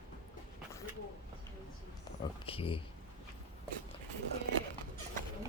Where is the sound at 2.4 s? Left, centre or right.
Centre.